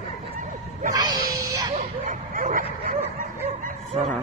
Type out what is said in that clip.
Sarà.